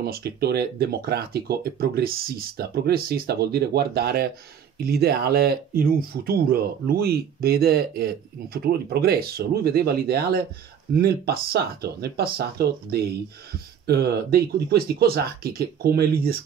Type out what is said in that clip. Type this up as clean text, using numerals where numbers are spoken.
Uno scrittore democratico e progressista. Progressista vuol dire guardare l'ideale in un futuro. Lui vede un futuro di progresso. Lui vedeva l'ideale nel passato di questi cosacchi che, come li